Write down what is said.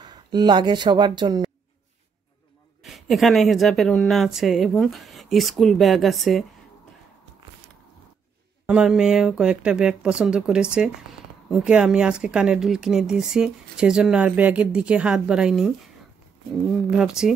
লাগে সবার জন্য। এখানে হেজাবের ওড়না আছে এবং স্কুল ব্যাগ আছে। আমার মেয়েও কয়েকটা ব্যাগ পছন্দ করেছে, ওকে আমি আজকে কানের দুল কিনে দিয়েছি, সেজন্য আর ব্যাগের দিকে হাত বাড়াইনি ভাবছি।